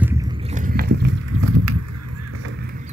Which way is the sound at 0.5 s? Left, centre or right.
Right.